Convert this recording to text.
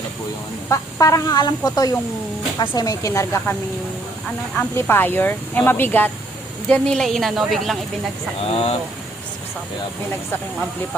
Na po yung ano. Parang ang alam ko to yung kasi may kinarga kaming ano, amplifier, eh mabigat. Diyan nila inano, biglang ibinagsak dito. Kaya po. Binagsak yung amplifier.